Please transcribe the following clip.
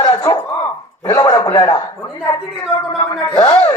రాజు నిలబడకున్నాడా? నిన్ను అర్జెంటుగా తోలుకున్నామన్నాడు. ఏయ్!